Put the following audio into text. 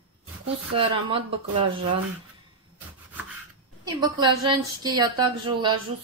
Вкус и аромат баклажан. И баклажанчики я также уложу.